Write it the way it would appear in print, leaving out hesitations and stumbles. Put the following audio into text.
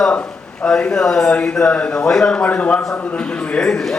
ಈಗ ಇದರ ವೈರಲ್ ಮಾಡಿದ ವಾಟ್ಸಪ್ ನೀವು ಹೇಳಿದ್ರಿ.